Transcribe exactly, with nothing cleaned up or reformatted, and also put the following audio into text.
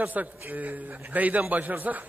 Başlarsak, e, Bey'den başlarsak.